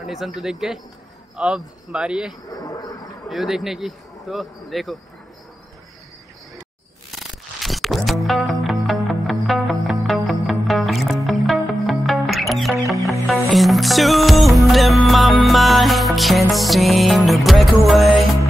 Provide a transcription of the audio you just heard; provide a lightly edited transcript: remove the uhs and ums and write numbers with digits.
Condition तो देख गए, अब बारी है व्यू देखने की, तो देखो। Entombed in my mind, can't seem to break away.